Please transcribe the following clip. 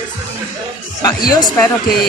Ma io spero che